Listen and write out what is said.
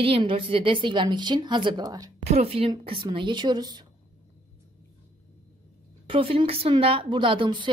7/24 size destek vermek için hazırdalar. Profilim kısmına geçiyoruz. Profilim kısmında burada adım,